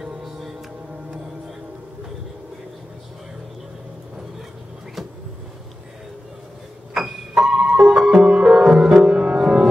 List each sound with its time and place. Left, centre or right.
6.9 s music: centre